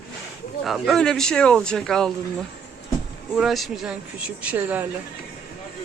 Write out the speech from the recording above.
Ya böyle bir şey olacak aldın mı? Uğraşmayacaksın küçük şeylerle.